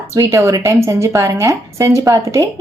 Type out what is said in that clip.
ஸ்வீட்டை ஒரு டைம் செஞ்சு பாருங்க. செஞ்சு பார்த்துட்டு